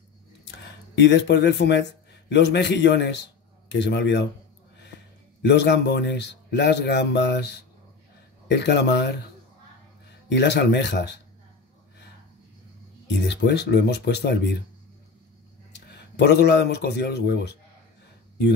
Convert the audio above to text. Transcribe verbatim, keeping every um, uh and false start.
Y después del fumet, los mejillones, que se me ha olvidado, los gambones, las gambas, el calamar y las almejas. Y después lo hemos puesto a hervir. Por otro lado hemos cocido los huevos. Y